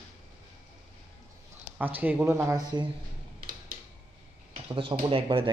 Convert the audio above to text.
আজকে এগুলো লাগাইছি, আপনাদের সবগুলো একবারে।